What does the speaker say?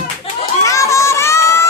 Bravo!